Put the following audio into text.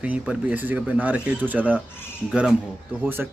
कहीं पर भी ऐसी जगह पे ना रखें जो ज़्यादा गर्म हो, तो हो सकता।